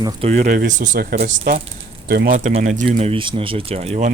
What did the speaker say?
Хто вірує в Ісуса Христа, той матиме надію на вічне життя. Івана.